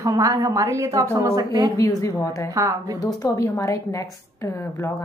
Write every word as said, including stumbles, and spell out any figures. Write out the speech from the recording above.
हमारे हमारे लिए तो आप समझ सकते हैं, एक व्यूज भी बहुत है। हाँ। तो दोस्तों अभी हमारा एक नेक्स्ट ब्लॉग।